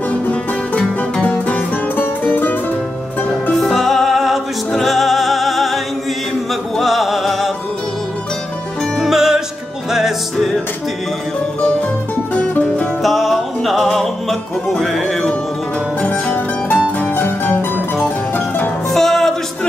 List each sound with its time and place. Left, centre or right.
0.3 s music: centre
1.2 s music: left
3.5 s music: centre
6.8 s music: centre
9.0 s music: centre
13.0 s music: centre
16.0 s music: left
17.0 s music: left
18.9 s music: centre